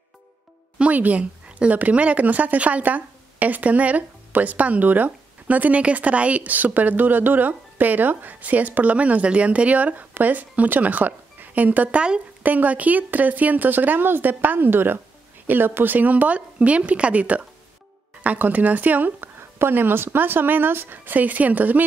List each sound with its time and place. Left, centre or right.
0.7 s a woman's voice: right